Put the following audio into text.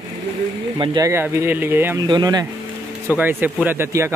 बन जाएगा। अभी ये लिए हम दोनों ने। सो गाइस ये पूरा दतिया का।